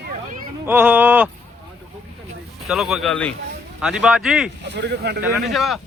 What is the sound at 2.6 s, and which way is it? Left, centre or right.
Speech, centre.